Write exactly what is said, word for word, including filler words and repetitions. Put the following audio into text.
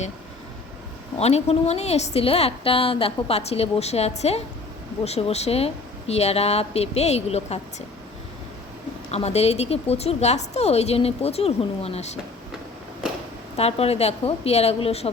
অনেক হনুমানই এসেছিলো। একটা দেখো পাঁচিলে বসে আছে, বসে বসে পেয়ারা পেঁপে এইগুলো খাচ্ছে। আমাদের এইদিকে প্রচুর গাছ তো, ওই জন্যে প্রচুর হনুমান আসে। তারপরে দেখো পেয়ারাগুলো সব।